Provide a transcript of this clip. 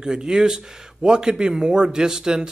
Good use. What could be more distant?